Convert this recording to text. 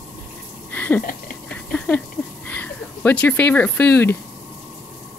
What's your favorite food?